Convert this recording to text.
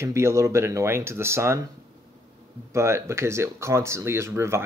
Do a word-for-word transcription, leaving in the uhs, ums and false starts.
Can be a little bit annoying to the sun, but because it constantly is reviving.